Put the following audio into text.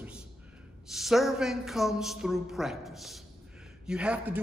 Serving comes through practice. You have to do